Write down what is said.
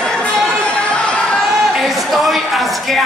Estoy asqueado.